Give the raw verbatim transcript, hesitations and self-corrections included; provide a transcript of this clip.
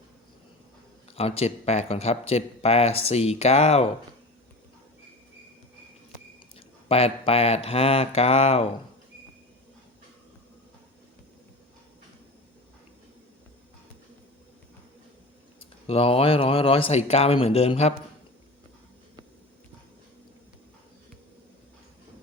เอาเจ็ดแปดก่อนครับเจ็ดแปดสี่เก้า แปดแปดห้าเก้า ร้อยร้อยร้อยใส่เก้าไปเหมือนเดิมครับ